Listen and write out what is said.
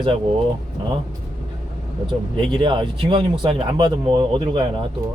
자고 좀 얘기를 해야. 김광진 목사님 안 받으면 뭐 어디로 가야 하나 또.